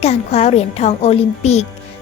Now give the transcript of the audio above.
การคว้าเหรียญทองโอลิมปิก